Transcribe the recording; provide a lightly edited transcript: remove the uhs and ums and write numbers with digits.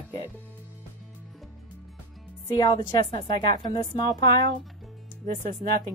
See all the chestnuts I got from this small pile? This is nothing.